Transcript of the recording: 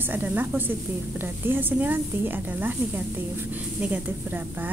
Adalah positif, berarti hasilnya nanti adalah negatif. Negatif berapa?